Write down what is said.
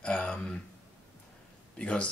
Because